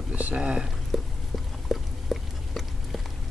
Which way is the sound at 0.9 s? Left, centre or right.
Centre.